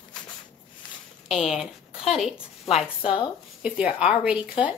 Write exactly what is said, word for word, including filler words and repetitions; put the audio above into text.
and cut it like so. If they're already cut,